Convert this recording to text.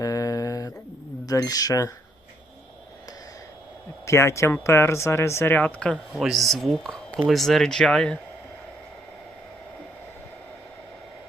Дальше 5 ампер зараз зарядка. Ось звук, коли заряджає.